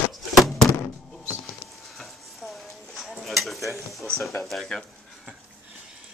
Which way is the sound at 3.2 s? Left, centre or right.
Centre.